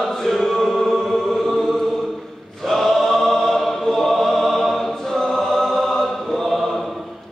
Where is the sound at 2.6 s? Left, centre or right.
Centre.